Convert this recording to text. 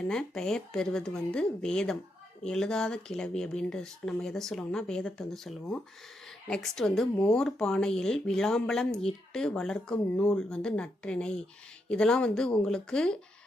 என பெயர் பெறுவது வந்து வேதம். எழுதாத கிழவி அப்படின்ற நம்ம எதை சொல்லுவோம்னா வேதத்தை வந்து சொல்லுவோம். நெக்ஸ்ட் வந்து மோர் பானையில் விளாம்பழம் இட்டு வளர்க்கும் நூல் வந்து நற்றிணை. இதெல்லாம் வந்து உங்களுக்கு.